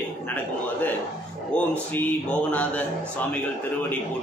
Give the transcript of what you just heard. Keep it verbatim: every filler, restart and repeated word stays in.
நடக்கும்போது ஓம் ஸ்ரீ போகநாத சுவாமிகள் திருவடி போற்றி.